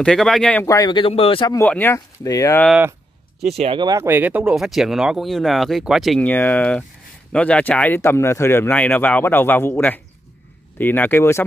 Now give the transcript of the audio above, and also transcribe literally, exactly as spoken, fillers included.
Thế các bác nhé, em quay về cái giống bơ sắp muộn nhá, để uh, chia sẻ các bác về cái tốc độ phát triển của nó cũng như là cái quá trình uh, nó ra trái đến tầm thời điểm này là vào bắt đầu vào vụ này thì là cây bơ sắp.